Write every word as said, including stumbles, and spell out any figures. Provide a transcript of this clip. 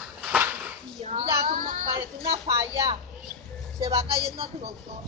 Mira cómo parece una falla. Se va cayendo a trozos.